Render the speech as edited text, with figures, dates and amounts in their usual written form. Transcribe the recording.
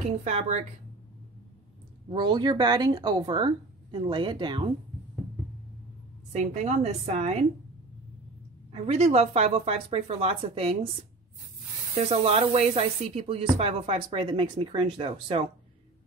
Fabric, roll your batting over and lay it down. Same thing on this side. I really love 505 spray for lots of things. There's a lot of ways I see people use 505 spray that makes me cringe though. So